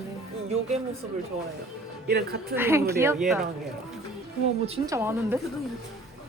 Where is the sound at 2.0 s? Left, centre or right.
Right.